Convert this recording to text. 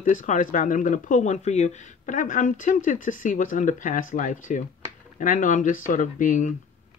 This card is about, and then I'm going to pull one for you. But I'm tempted to see what's under past life too. And I know I'm just sort of being